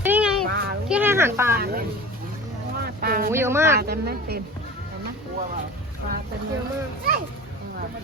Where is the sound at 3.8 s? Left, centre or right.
Right.